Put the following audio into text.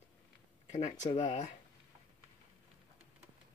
connector there.